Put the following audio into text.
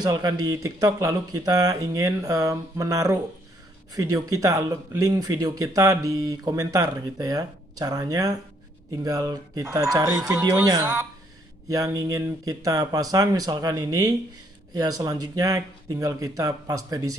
Misalkan di TikTok, lalu kita ingin menaruh video kita, link video kita di komentar gitu ya. Caranya tinggal kita cari videonya yang ingin kita pasang, misalkan ini ya. Selanjutnya tinggal kita paste di sini.